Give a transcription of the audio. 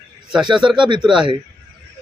सशासारखा मित्र आहे.